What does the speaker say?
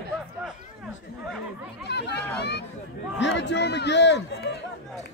Give it to him again.